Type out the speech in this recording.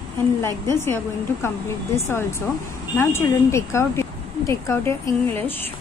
And like this you are going to complete this also. Now children, take out your English.